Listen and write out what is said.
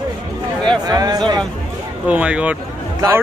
We are from Mizoram. Oh my God. How